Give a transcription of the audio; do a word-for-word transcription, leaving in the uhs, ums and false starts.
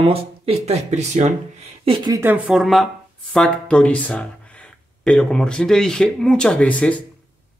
Esta expresión escrita en forma factorizada. Pero como recién te dije, muchas veces